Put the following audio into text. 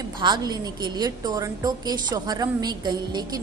भाग लेने के लिए टोरंटो के शोरूम में गईं, लेकिन।